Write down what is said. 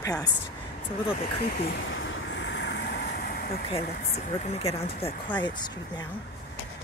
Past. It's a little bit creepy. Okay, let's see. We're going to get onto the quiet street now.